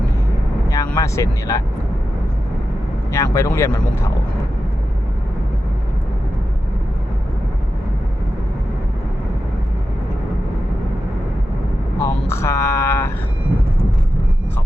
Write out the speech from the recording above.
ย่างมาเส้นนี่ละ ย่างไปโรงเรียนบ้านม่วงเฒ่า ห้องคา เขา